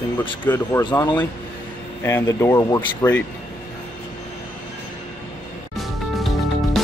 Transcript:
Everything looks good horizontally, and the door works great.